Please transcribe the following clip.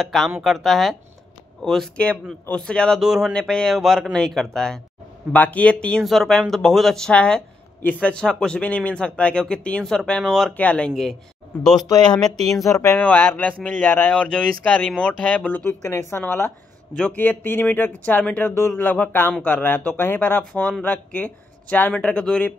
काम करता है, उससे ज़्यादा दूर होने पे ये वर्क नहीं करता है। बाकी ये 300 रुपये में तो बहुत अच्छा है, इससे अच्छा कुछ भी नहीं मिल सकता है, क्योंकि 300 रुपये में और क्या लेंगे। दोस्तों ये हमें 300 रुपये में वायरलेस मिल जा रहा है। और जो इसका रिमोट है ब्लूटूथ कनेक्शन वाला, जो कि ये 3 मीटर 4 मीटर दूर लगभग काम कर रहा है। तो कहीं पर आप फ़ोन रख के 4 मीटर की दूरी।